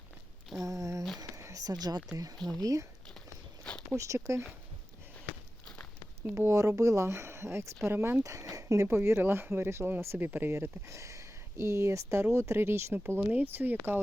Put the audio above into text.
Саджати нові кущики, бо робила експеримент, не повірила, вирішила на собі перевірити. І стару трирічну полуницю, яка